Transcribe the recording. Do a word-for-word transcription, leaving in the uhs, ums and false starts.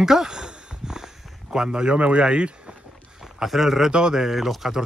Nunca, cuando yo me voy a ir a hacer el reto de los catorce.